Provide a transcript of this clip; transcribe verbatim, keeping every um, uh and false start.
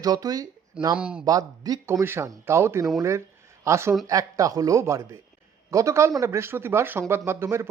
যতই নাম বাদ দিক কমিশন, তাও তৃণমূলের আসন একটা হলেও বাড়বে। গতকাল মানে বৃহস্পতিবার সংবাদ মাধ্যমের।